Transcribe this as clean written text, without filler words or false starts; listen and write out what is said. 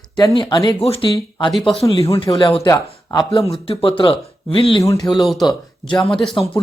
त्यांनी अनेक गोष्टी आधीपासून लिहून ठेवल्या होत्या. आपलं मृत्यूपत्र, विल लिहून ठेवलं होतं, ज्यामध्ये संपूर्ण.